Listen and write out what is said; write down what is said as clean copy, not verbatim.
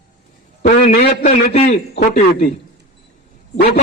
પણ એની નિયત નીતિ ખોટી હતી. ગોપાલ.